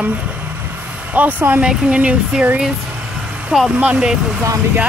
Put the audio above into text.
Also, I'm making a new series called Mondays with Zombie Guy.